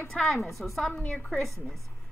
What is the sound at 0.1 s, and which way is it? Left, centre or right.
Speech, centre.